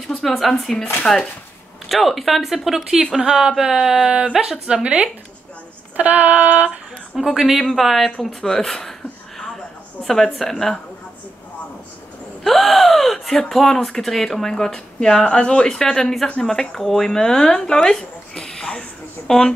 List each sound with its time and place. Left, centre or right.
0.2 s a woman's voice: centre; by 5.1 s right
5.9 s female singing: right
7.2 s a woman's voice: centre
10.0 s speech: centre
12.4 s speech: centre